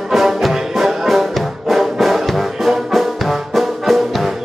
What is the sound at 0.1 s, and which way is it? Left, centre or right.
Music, centre.